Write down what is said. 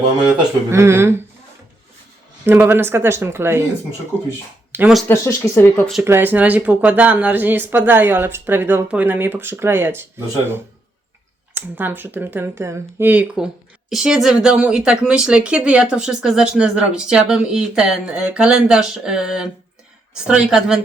Bo ja też lubię takie. No bo Waneska też tym klei. Nic, muszę kupić. Ja muszę te szyszki sobie poprzyklejać. Na razie poukładałam, na razie nie spadają, ale prawidłowo powinnam je poprzyklejać. Dlaczego? Tam przy tym. Jejku. Siedzę w domu i tak myślę, kiedy ja to wszystko zacznę zrobić. Chciałabym i ten kalendarz, stroik.